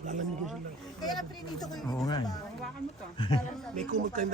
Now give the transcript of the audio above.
Lalamigin sila. Kaya prinito ko yung Oo nga eh. May kumot kayong.